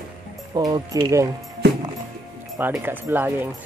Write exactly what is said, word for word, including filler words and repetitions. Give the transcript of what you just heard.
Okey geng. Parit kat sebelah geng.